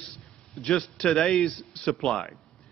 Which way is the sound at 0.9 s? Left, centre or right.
Centre.